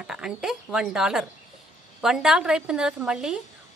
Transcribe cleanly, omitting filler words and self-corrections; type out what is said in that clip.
అంటే $1. $1 అయిపోయిన తర్వాత మళ్ళీ